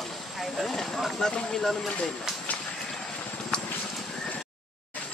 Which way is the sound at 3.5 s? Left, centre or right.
Left.